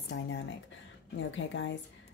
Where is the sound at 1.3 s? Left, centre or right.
Left.